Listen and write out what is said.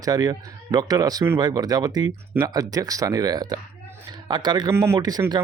Acharya doctor અશ્વિનભાઈ પ્રજાપતિના અધ્યક્ષ સ્થાને રહ્યા હતા. આ કાર્યક્રમમાં મોટી સંખ્યામાં.